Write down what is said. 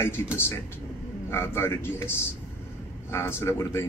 80% voted yes. So that would have been.